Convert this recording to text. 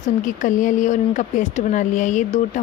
लहसुन की कलियां ली और इनका पेस्ट बना लिया। ये 2।